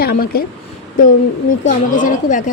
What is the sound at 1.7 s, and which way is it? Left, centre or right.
Speech, left.